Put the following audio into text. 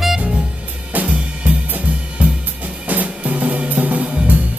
(no speech)